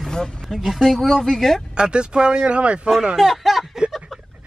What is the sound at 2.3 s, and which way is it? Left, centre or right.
Speech, right.